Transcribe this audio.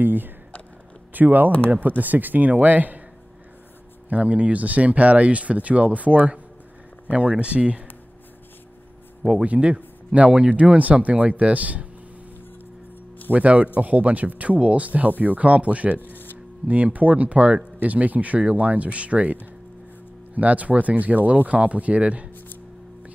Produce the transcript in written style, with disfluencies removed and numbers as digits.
The 2L, I'm going to put the 16 away, and I'm going to use the same pad I used for the 2L before, and we're going to see what we can do. Now, when you're doing something like this without a whole bunch of tools to help you accomplish it, the important part is making sure your lines are straight. And that's where things get a little complicated.